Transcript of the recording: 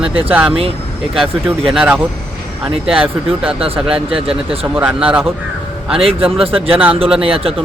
जनतेचा आम्ही एक ॲफिट्यूड घेणार आहोत आणि त्या ॲफिट्यूड आता सगळ्यांच्या जनतेसमोर आणणार आहोत आणि एक जमलंच तर जन आंदोलन याच्यातून.